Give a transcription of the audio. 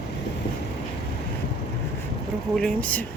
Прогулюємося.